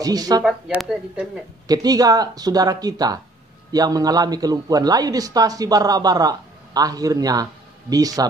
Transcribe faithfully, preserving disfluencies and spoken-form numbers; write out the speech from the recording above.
Mujizat ketiga saudara kita yang mengalami kelumpuhan layu di stasi Bara-Bara akhirnya bisa.